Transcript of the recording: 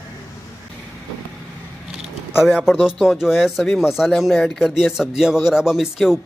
अब यहाँ पर दोस्तों जो है सभी मसाले हमने ऐड कर दिए, सब्जियाँ वगैरह। अब हम इसके ऊपर।